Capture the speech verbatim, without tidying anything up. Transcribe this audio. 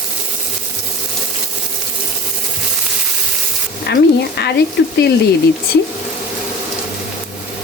আমি আর একটু তেল দিয়ে দিচ্ছি।